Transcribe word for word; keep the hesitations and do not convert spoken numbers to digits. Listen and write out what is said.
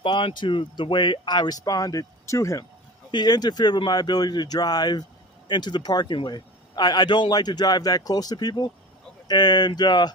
Respond to the way I responded to him. He interfered with my ability to drive into the parking way. I, I don't like to drive that close to people, and uh,